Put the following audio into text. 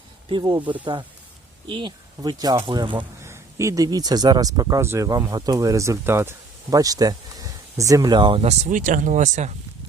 Півоберта і витягуємо. І дивіться, зараз показую вам готовий результат. Бачите, земля у нас витягнулася.